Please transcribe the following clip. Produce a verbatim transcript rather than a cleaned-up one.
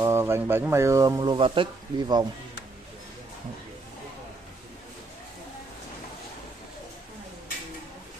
Vành bánh Mayer Novatec đi vòng.